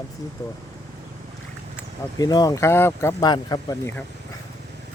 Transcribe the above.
สี่ตัว เอาพี่น้องครับกลับบ้านครับวันนี้ครับ